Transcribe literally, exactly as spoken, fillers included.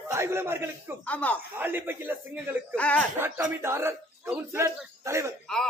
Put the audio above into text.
தாய்குலமார்களுக்கும் ஆமா. வாலிப இள சிங்கங்களுக்கும் ஆ. நாட்டாமிதாரர், கவுன்சிலர், தலைவர். ஆ.